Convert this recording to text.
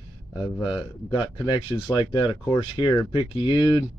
I've got connections like that, of course, here in Picayune.